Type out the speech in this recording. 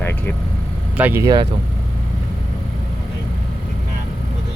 ถ่ายคลิป ได้กี่เที่ยวแล้วทุง ถึงงานหมด.